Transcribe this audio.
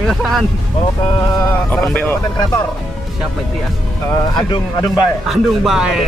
Mau ke Open BO. Konten kreator. Siapa itu ya? Adung Bae. Andung Bae.